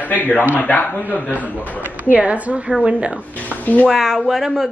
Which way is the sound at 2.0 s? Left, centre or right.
Right.